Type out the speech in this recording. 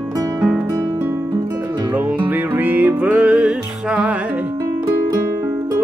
Lonely riverside.